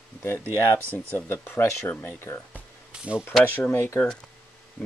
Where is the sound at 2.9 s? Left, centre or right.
Centre.